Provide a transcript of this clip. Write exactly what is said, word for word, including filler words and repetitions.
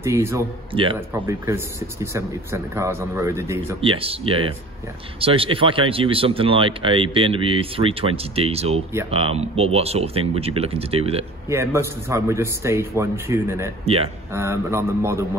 Diesel. Yeah. So that's probably because sixty, seventy percent of cars on the road are diesel. Yes, yeah, yeah. Yeah. So if I came to you with something like a B M W three twenty diesel, yeah. um, what, what sort of thing would you be looking to do with it? Yeah, most of the time we're just stage one tuning it. Yeah. Um, and on the modern